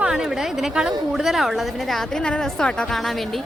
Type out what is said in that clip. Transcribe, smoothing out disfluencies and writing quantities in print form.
ആണ് ഇവിടെ, ഇതിനേക്കാളും കൂടുതലാണ് ഉള്ളത്. പിന്നെ രാത്രി നല്ല രസമാട്ടോ കാണാൻ വേണ്ടി.